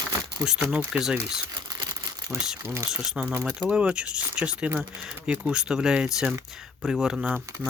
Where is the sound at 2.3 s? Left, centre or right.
Right.